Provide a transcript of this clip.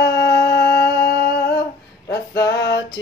Rasa.